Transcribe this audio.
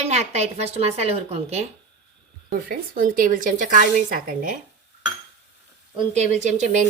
ಎಣ್ಣೆ ಹಾಕ್ತಾಯಿತ್ತು ಫಸ್ಟ್ ಮಸಾಲೆ ಹುರ್ಕೊಂಕೆ. ನೋಡಿ ಫ್ರೆಂಡ್ಸ್, 1 ಟೇಬಲ್ ಚಮಚ ಕಾಳು ಮೆಣಸು ಹಾಕೊಂಡೆ, 1 ಟೇಬಲ್ ಚಮಚ.